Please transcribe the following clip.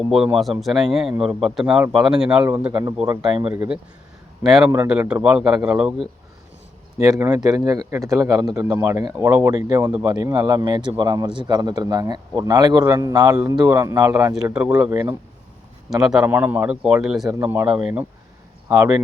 9 மாதம் சினைங்க. இன்னொரு 10 நாள் 15 நாள் வந்து கன்று போடுறதுக்கு டைம் இருக்குது. நேரம் 2 லிட்டர் பால் கறக்கிற அளவுக்கு ஏற்கனவே தெரிஞ்ச இடத்துல கறந்துட்டு இருந்த மாடுங்க. உழவு ஓடிக்கிட்டே வந்து பார்த்திங்கன்னா நல்லா மேய்ச்சி பராமரித்து கறந்துட்டு இருந்தாங்க. ஒரு நாளைக்கு ஒரு 2 4லேருந்து ஒரு 4.5 5 லிட்டருக்குள்ளே வேணும். நல்ல தரமான மாடு, குவாலிட்டியில் சிறந்த மாடாக வேணும் அப்படின்னு.